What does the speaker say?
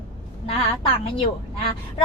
นะคะต่างกันอยู่นะคะ